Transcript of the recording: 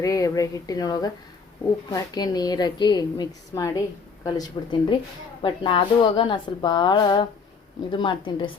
ರೀ. ಹಿಟ್ಟಿನೊಳಗೆ ಉಪ್ಪು ಹಾಕಿ, ನೀರು ಹಾಕಿ ಮಿಕ್ಸ್ ಮಾಡಿ ಕಲಸ್ಬಿಡ್ತೀನಿ ರೀ. ಬಟ್ ನಾದುವಾಗ ನಾನು ಸ್ವಲ್ಪ ಭಾಳ ಇದು ಮಾಡ್ತೀನಿ ರೀ.